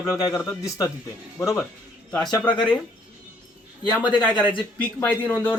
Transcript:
आपल्याला काय करतात, दिसतात तिथे, बरोबर. तर अशा प्रकारे यामध्ये काय करायचे, पीक माहिती नोंदवर.